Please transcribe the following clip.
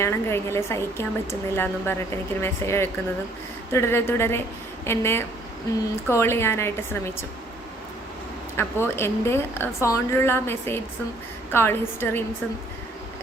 കല്യാണം കഴിഞ്ഞാലേ സഹിക്കാൻ പറ്റുന്നില്ല എന്നും പറഞ്ഞിട്ട് എനിക്കൊരു മെസ്സേജ് അയക്കുന്നതും തുടരെ തുടരെ എന്നെ കോൾ ചെയ്യാനായിട്ട് ശ്രമിച്ചു. അപ്പോൾ എന്റെ ഫോണിലുള്ള മെസ്സേജസും കോൾ ഹിസ്റ്ററീസും.